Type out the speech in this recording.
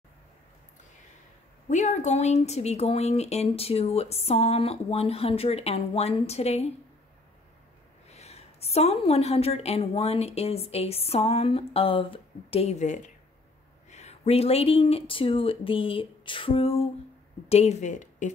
We are going to be going into Psalm 101 today. Psalm 101 is a psalm of David, relating to the true David, if